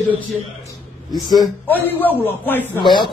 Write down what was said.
Edochie. Ise. Onye iwe wụrụ ọkwa isi. Mgbe ya.